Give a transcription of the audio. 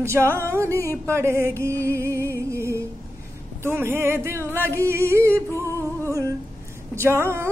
जानी पड़ेगी, तुम्हें दिल लगी भूल।